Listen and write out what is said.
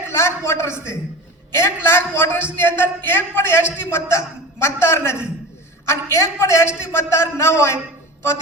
Lakh voters છે. 1 લાખ વોટર્સની અંદર એક પણ એસટી મતદાર નથી અને એક પણ એસટી મતદાર ન હોય તો.